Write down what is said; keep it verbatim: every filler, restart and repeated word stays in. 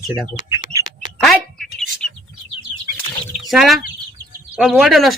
দেখো, হাই শালা, আমার মোবাইলটা নষ্ট।